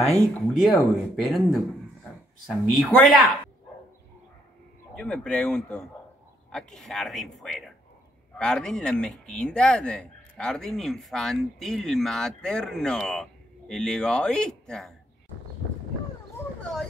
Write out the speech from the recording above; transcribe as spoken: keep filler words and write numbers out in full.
Ahí, culiao, esperando. ¡Sanguijuela! Yo me pregunto, ¿a qué jardín fueron? ¿Jardín La Mezquindad? ¿Jardín infantil materno? ¿El egoísta?